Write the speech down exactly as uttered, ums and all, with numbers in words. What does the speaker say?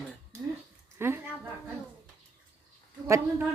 ฮะ ปะ